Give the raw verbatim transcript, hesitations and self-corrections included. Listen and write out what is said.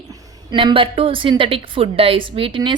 Number two synthetic food dyes. వీటిని.